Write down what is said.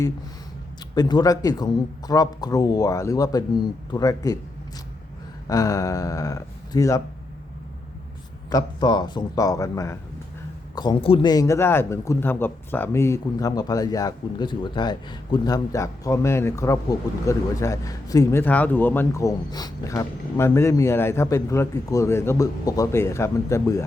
เป็นธุรกิจของครอบครัว หรือว่าเป็นธุรกิจ ที่รับต่อส่งต่อกันมา ของคุณเองก็ได้เหมือนคุณทำกับสามีคุณทำกับภรรยาคุณก็ถือว่าใช่ คุณทำจากพ่อแม่ในครอบครัวคุณก็ถือว่าใช่สี่ไม้เท้าถือว่ามั่นคงนะครับ มันไม่ได้มีอะไรถ้าเป็นธุรกิจครัวเรือนก็ปกติครับ มันจะเบื่อ